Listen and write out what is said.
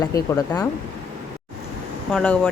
ഇളക്കി കൊടുക്കാം. മുളക് പൊടി.